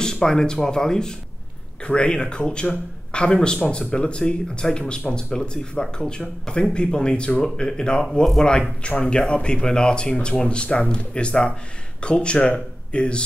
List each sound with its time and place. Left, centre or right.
0.0 s speech: centre
8.4 s speech: left